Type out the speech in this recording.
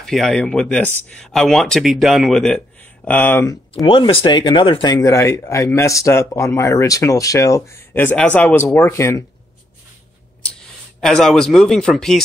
I am with this. I want to be done with it. One mistake, another thing that I messed up on my original shell is as I was working, as I was moving from piece